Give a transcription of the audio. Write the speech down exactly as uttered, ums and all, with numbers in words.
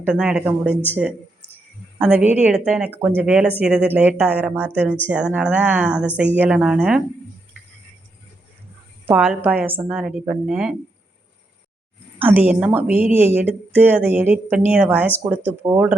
மட்டும்தான் எடுக்க முடிஞ்சிச்சு. அந்த வீடியோ எடுத்தால் எனக்கு கொஞ்சம் வேலை செய்கிறது லேட் ஆகிற மாதிரி தெரிஞ்சிச்சு. அதனால தான் அதை செய்யலை நான். பால் பாயாசம் தான் ரெடி பண்ணேன். அது என்னமோ வீடியோ எடுத்து அதை எடிட் பண்ணி அதை வாய்ஸ் கொடுத்து போடுற.